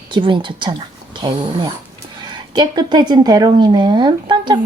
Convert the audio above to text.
기분이 좋잖아. 개운해요. 깨끗해진 대롱이는 반짝.